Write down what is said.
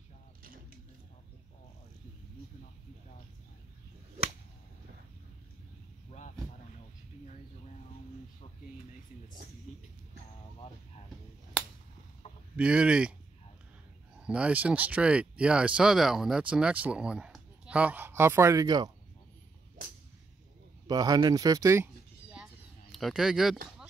Shots, movement off the ball, or excuse me, movement off tee shots, rough, I don't know, chipping areas around, short game, anything that's unique. A lot of hazards. Beauty. Nice and straight. Yeah, I saw that one. That's an excellent one. How far did it go? About 150? Yeah. Okay, good.